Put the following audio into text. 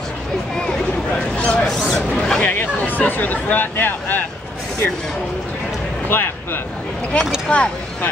Okay, I got a little sister in the front now. Here. Clap. Mackenzie, clap.